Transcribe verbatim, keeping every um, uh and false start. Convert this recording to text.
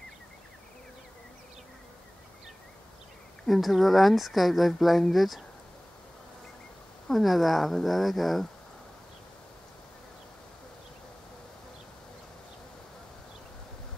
Into the landscape they've blended. Oh no, they haven't. There they go.